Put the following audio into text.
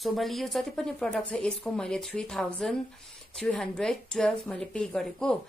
सो मैले यो जति पनि प्रडक्ट छ, यसको मैले 3312 मैले पे गरेको।